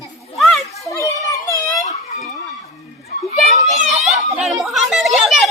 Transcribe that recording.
మొహం మీదకి.